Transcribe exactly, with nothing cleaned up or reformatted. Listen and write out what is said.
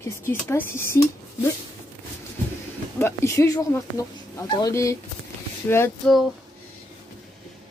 Qu'est-ce qui se passe ici? Mais... Bah, il fait jour maintenant. Attendez, je l'attends.